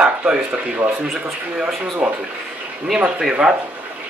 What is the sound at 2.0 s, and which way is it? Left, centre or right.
Speech, centre.